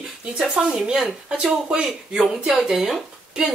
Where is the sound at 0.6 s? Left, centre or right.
Centre.